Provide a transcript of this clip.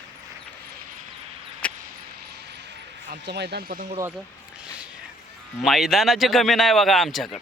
आमचं मैदान पतंग उडवायचं. मैदानाची कमी नाही बघा आमच्याकडं.